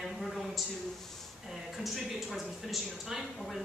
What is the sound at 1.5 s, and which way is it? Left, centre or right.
Speech, centre.